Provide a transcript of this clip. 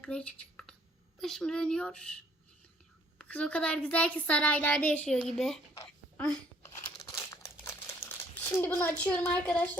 Çıkacak burada. Başım dönüyor. Bu kız o kadar güzel ki saraylarda yaşıyor gibi. Şimdi bunu açıyorum arkadaşlar.